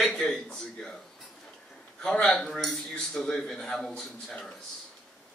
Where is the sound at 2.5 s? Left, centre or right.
Centre.